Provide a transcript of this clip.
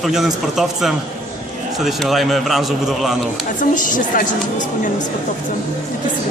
Spełnionym sportowcem, wtedy się zajmę branżą budowlaną. A co musi się stać, żebyś był spełnionym sportowcem? Jakie sobie